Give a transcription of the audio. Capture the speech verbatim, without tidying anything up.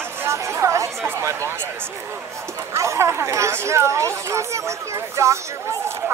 Who's my boss this I, you, you can just use it with your Doctor Missus